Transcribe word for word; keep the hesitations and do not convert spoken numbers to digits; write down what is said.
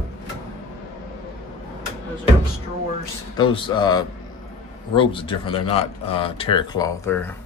Those are just drawers. Those uh, robes are different. They're not uh, terry cloth. They're